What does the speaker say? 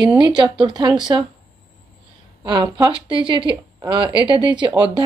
3/4। First ଦେଇଛି ଏଠି, ଏଇଟା ଦେଇଛି ଅଧା।